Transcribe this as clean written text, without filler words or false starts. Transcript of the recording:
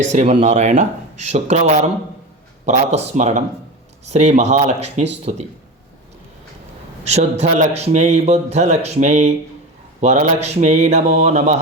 శ్రీమన్నారాయణ. శుక్రవారం ప్రాతస్మరణం శ్రీ మహాలక్ష్మి స్తుతి. శుద్ధలక్ష్మ్యై బుద్ధలక్ష్మ్యై వరలక్ష్మ్యై నమో నమః.